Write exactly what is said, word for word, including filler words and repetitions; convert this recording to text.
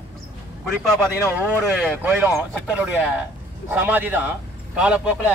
குறிப்பா பாத்தீங்கன்னா ஒவ்வொரு கோயிலும் சித்தருடைய சமாதி தான். காலப்போக்கில்.